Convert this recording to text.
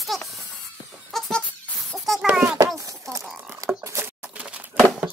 Tricks. Tricks, tricks. Skateboard. Tricks, skateboard.